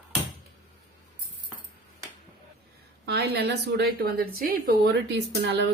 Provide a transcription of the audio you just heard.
Oil நல்லா சூடாயிட்டு வந்துடுச்சு. இப்போ 1 டீஸ்பூன் அளவுக்கு.